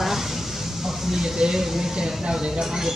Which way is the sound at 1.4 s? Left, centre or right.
Centre.